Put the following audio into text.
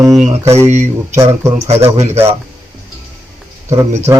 काही उपचार करून फायदा होईल का? तर मित्रांनो.